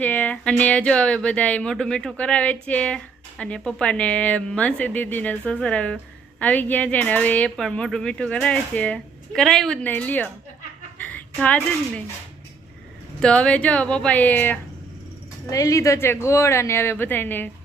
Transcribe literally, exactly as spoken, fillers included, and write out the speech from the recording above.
છે. અને જો હવે બધા મોઢું મીઠું કરાવે છે અને પપ્પાને માનસી દીદીને સસરા આવી ગયા છે અને હવે એ પણ મોઢું મીઠું કરાવે છે. કરાવ્યું જ નહીં, લ્યો, ખાધું જ નહીં. તો હવે જો પપ્પાએ લઈ લીધો છે ગોળ અને હવે બધાને.